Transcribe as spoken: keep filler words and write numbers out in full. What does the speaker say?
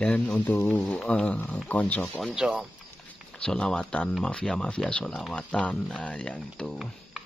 Dan untuk uh, konco-konco solawatan, mafia-mafia solawatan, nah, yang itu.